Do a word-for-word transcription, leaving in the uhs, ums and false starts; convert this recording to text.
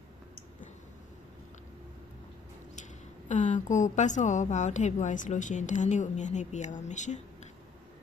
အာကို password ရောဘာလို့ထည့်ပြီးသွားပြီဆိုလို့ရှိရင် done လေးကိုအမြန်နှိပ်ပေးရပါမယ်ရှင်။